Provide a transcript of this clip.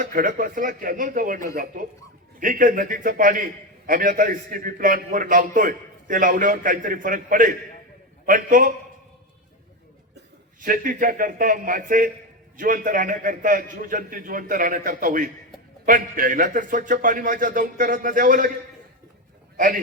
Khadakwasla canal जवळनं जातो. ठीक आहे, नदीचं पाणी आम्ही आता STP plant वर लावतोय, ते लावल्यावर काहीतरी फरक पडेल, पण तो शेतीच्या करता, मासे जिवंत राहण्याकरता, जीवजंतू जिवंत राहण्याकरता होईल, पण प्यायला तर स्वच्छ पाणी माझ्या दौंडकरांना द्यावं लागेल. आणि